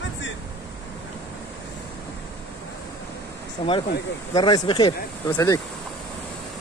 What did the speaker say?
السلام عليكم الرئيس، بخير، لاباس عليك.